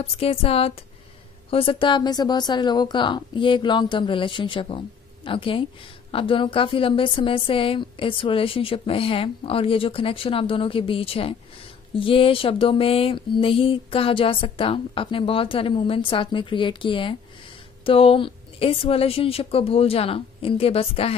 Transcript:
के साथ हो सकता है आप में से बहुत सारे लोगों का ये एक long term relationship हो। ओके, आप दोनों काफी लंबे समय से इस रिलेशनशिप में हैं और ये जो कनेक्शन आप दोनों के बीच है ये शब्दों में नहीं कहा जा सकता। आपने बहुत सारे मोमेंट साथ में क्रिएट किए हैं, तो इस रिलेशनशिप को भूल जाना इनके बस का है।